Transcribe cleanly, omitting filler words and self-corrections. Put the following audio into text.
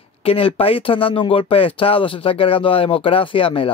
Que en el país están dando un golpe de Estado, se están cargando la democracia, me la